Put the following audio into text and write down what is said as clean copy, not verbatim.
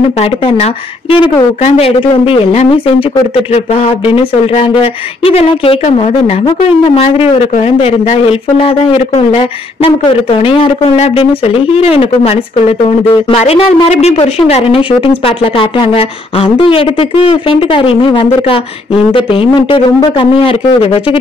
படுத்தேன்னா எனக்கு உட்கார்ந்த இடத்துல இருந்து எல்லாமே செஞ்சு கொடுத்துட்டு இருப்பா அப்படின்னு சொல்றாங்க. இதெல்லாம் கேட்கும் போது நமக்கும் இந்த மாதிரி ஒரு குழந்தை இருந்தா ஹெல்ப்ஃபுல்லா தான் இருக்கும்ல, நமக்கு ஒரு துணையா இருக்கும்ல அப்படின்னு சொல்லி ஹீரோயினுக்கும் மனசுக்குள்ள தோணுது. மறுநாள் மறுபடியும் புருஷன்காரனை ஷூட்டிங் ஸ்பாட்ல காட்டுறாங்க. அந்த இடத்துக்கு ஃப்ரெண்டுக்காரியுமே வந்திருக்கா. இந்த பேமெண்ட் ரொம்ப கம்மியா இருக்கு, இதை வச்சுக்கிட்டு